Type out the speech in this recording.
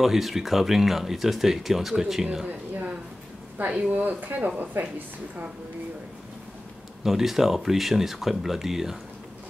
He's recovering lah. It's just that he keep on scratching lah. Yeah, but it will kind of affect his recovery, right? No, this type of operation is quite bloody.